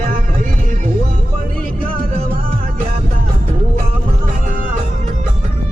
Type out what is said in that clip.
ભાઈ ભુવા પડી કરવા ગયા તા ભુવા મારા.